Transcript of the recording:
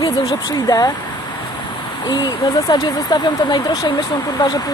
Wiedzą, że przyjdę. I na zasadzie zostawiam to najdroższe i myślą, kurwa, że